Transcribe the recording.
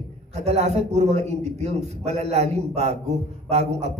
Kadalasan puro mga indie films, malalalim, bago, bagong approach.